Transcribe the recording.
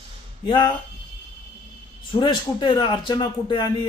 या सुरेश कुटे, अर्चना कुटे आणि